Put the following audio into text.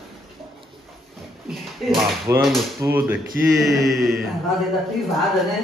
Lavando tudo aqui. Lavar dentro da privada, né?